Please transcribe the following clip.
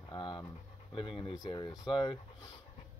living in these areas. So.